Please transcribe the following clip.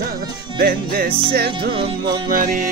Ben de sevdim onları.